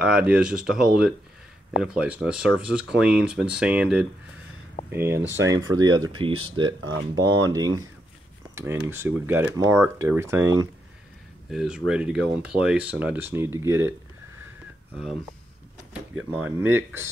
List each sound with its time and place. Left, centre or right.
0.0 s speech: centre
4.8 s a sound: left
5.3 s speech: centre
6.8 s speech: right
7.4 s speech: centre
15.9 s speech: centre